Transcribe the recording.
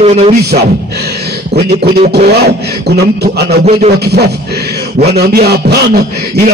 Wanauliza kwenye ukoo wao kuna mtu ana ugonjwa wa kifafa, wanaambia hapana, ila.